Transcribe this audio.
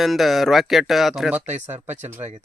ಒಂದು ರೊಕ್ಕ ಎಟ್ಟು ಆತ್ರಿ? 95,000 ರೂಪಾಯಿ ಚಿಲ್ಲರೆ ಆಗೈತಿ.